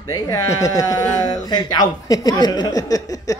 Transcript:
Để theo chồng.